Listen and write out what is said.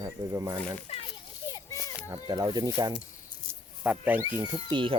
ครับโดยประมาณนั้น นะครับแต่เราจะมีการ ตัดแต่งกิ่งทุกปีครับ